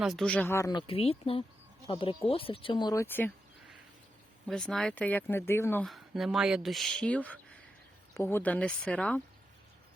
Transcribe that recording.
У нас дуже гарно квітне, абрикоси в цьому році. Ви знаєте, як не дивно, немає дощів, погода не сира.